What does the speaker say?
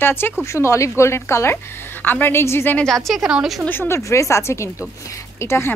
আছে খুব সুন্দর olive golden colour. আমরা নেক্সট ডিজাইনে যাচ্ছি। এখানে অনেক সুন্দর সুন্দর ড্রেস আছে কিন্তু এটা। হ্যাঁ।